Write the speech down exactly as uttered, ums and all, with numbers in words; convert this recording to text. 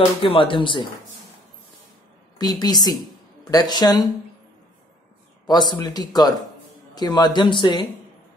Curve के माध्यम से, P P C, production possibility curve के माध्यम से।